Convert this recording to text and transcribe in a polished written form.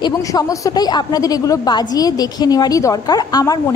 এবং সমস্তটাই আপনাদের এগুলো বাজিয়ে দেখে নেওয়ারই দরকার আমার মনে।